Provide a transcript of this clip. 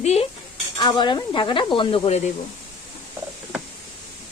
দিয়ে আবার আমি ঢাকাটা বন্ধ করে দেব।